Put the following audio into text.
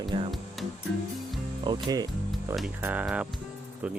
งาม โอเค สวัสดีครับ ตัวนี้